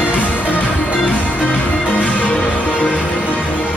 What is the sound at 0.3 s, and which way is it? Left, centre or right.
Music, left.